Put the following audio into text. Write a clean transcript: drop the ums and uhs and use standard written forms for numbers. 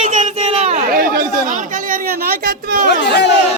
జనసేన! పవన్ కళ్యాణ్ గారి నాయకత్వం.